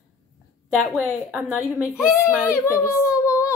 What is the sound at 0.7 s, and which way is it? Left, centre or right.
A woman's voice, centre.